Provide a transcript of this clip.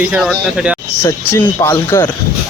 T shirt वाटण्यासाठी Sachin Palkar.